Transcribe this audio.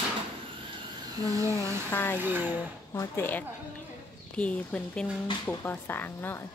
ມາມຸງຫຼັງຄາຢູ່ຫໍແຈກ ທີ່ເພິ່ນເປັນຜູ້ກໍ່ສ້າງເນາະ.